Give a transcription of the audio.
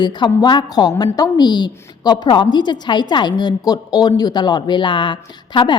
คำว่าของมันต้องมี ก็พร้อมที่จะใช้จ่ายเงินกดโอนอยู่ตลอดเวลา ถ้าแบบ